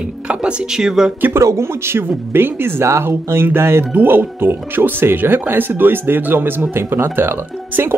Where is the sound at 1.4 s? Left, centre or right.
Right.